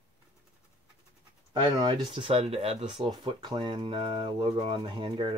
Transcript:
I don't know, I just decided to add this little Foot Clan logo on the handguard.